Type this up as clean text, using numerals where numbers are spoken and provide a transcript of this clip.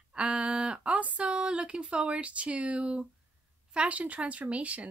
Also looking forward to fashion transformation.